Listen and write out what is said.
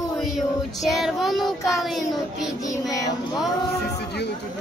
Червону калину підіймемо. Всі сиділи тут.